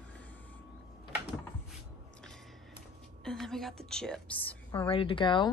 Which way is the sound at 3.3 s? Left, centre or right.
Centre.